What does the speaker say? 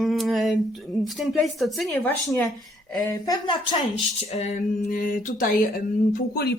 W tym Plejstocenie właśnie pewna część tutaj półkuli